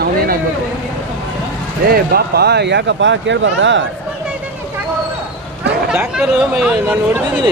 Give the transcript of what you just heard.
ಅವನೇನಾಗ್ಬೇಕು? ಏ ಬಾಪ, ಯಾಕಪ್ಪ ಕೇಳಬಾರ್ದಾ? ಡಾಕ್ಟರು ನಾನು ಹೊಡೆದಿದ್ದೀನಿ.